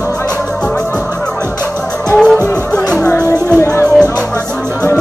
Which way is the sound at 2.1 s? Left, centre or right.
Centre.